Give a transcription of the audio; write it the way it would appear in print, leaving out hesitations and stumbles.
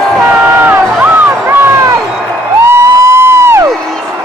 All right! Woo!